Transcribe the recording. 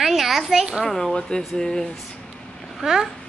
I don't know what this is. Huh?